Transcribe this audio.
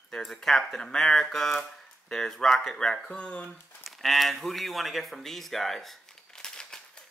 There's a Captain America. There's Rocket Raccoon. And who do you want to get from these guys?